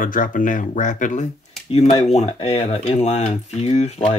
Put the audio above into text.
Dropping down rapidly. You may want to add an inline fuse like